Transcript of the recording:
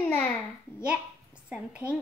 In there. Yep, some pink.